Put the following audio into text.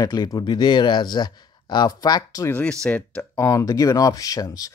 It would be there as a factory reset on the given options.